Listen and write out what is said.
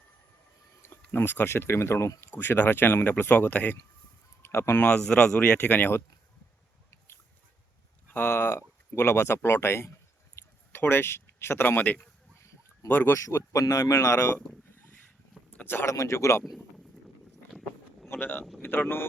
नमस्कार शेतकरी मित्रांनो, कृषीधारा चॅनलमध्ये आपलं स्वागत आहे. आपण आज राजूर या ठिकाणी आहोत. हा गुलाबाचा प्लॉट आहे. थोड्या क्षेत्रामध्ये भरघोस उत्पन्न मिळणारं झाड म्हणजे गुलाब. मला मित्रांनो.